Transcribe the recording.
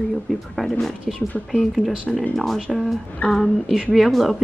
You'll be provided medication for pain, congestion, and nausea. You should be able to open